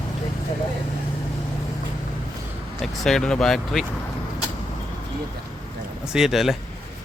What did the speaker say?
എക്സൈഡിന്റെ battery SEAT അല്ലേ?